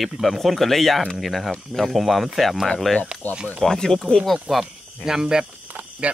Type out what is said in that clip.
แบบคนก็เลยย้านดีนะครับ แต่ผมว่ามันแซ่บมากเลย กรอบกรอบมาก กรอบ มันสิกรุบกรุบ กรอบกรอบ ยำแบบ